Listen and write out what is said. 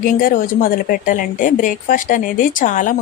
రోజు మొదలు పెట్టాలంటే బ్రేక్ఫాస్ట్ అనేది చాలా.